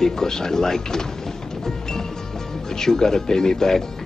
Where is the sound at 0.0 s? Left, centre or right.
Centre.